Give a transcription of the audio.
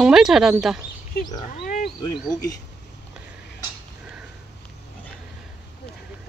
정말 잘한다. 자, 누님 보기.